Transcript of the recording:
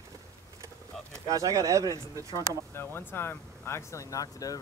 Guys, I got evidence in the trunk of my... No, one time I accidentally knocked it over.